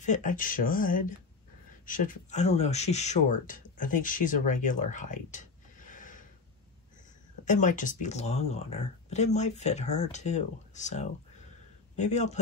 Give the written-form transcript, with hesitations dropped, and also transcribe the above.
Fit, I should, I don't know. She's short. I think she's a regular height. It might just be long on her, but it might fit her too. So maybe I'll put